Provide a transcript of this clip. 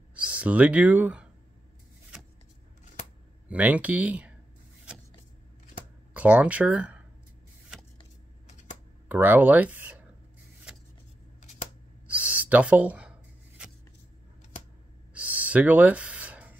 Sliggoo, Mankey, Clauncher, Growlithe, Stufful, Sigilyph,